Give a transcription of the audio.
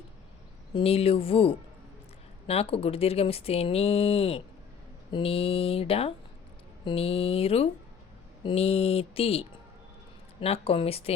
నిలువు. నాకు గుడి దీర్ఘమిస్తే నీ, నీడ, నీరు, నీతి. నాకు కొమ్మిస్తే.